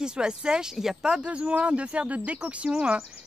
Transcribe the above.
Qui soit sèche, il n'y a pas besoin de faire de décoction, hein.